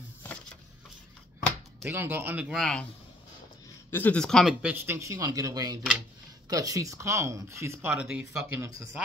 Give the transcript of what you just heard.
They're gonna go underground. This is what this comic bitch thinks she's gonna get away and do. Because she's cloned. She's part of the fucking society.